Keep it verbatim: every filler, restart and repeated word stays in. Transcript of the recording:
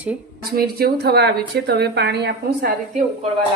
પાંચ મિનિટ જેવું થવા આવ્યું છે, તો હવે પાણી આપણું સારી રીતે ઉકળવા.